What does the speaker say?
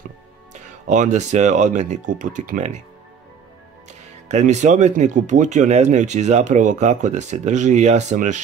Onda se odmetnik uputi k meni. Kad mi se odmetnik uputio, ne znajući zapravo kako da se drži, ja sam